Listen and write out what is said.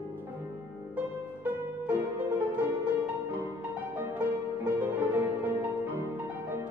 (no speech)